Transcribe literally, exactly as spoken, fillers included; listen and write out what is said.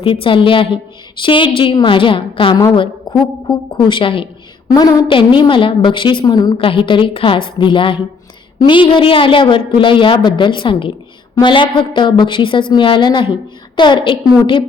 चालले आहे. शेठजी माझ्या कामावर खूप खूप खुश आहे, म्हणून त्यांनी मला बक्षीस म्हणून काहीतरी खास दिलं आहे. मी घरी आल्यावर तुला याबद्दल सांगेन. मला फक्त बक्षीसच मिळालं नाही, तर एक मोठे.